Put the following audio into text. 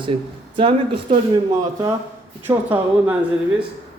Cəmi 44 min manata iki otaqlı mənzilimiz.